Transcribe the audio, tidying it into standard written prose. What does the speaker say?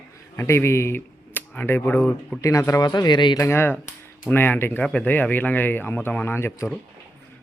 అంటే ఇవి అంటే ఇప్పుడు పుట్టిన తర్వాత వేరే విధంగా ఉన్నాయంటే ఇంకా పెద్దవి, అవి విధంగా అమ్ముతామన్నా అని చెప్తారు.